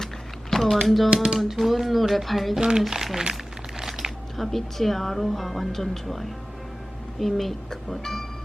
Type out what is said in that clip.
저 완전 좋은 노래 발견했어요. 다비치의 아로하 완전 좋아요. 리메이크 버전.